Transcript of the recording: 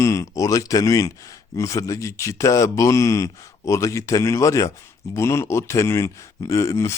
Oradaki tenvin, müfretteki kitabun, oradaki tenvin var ya, bunun o tenvin.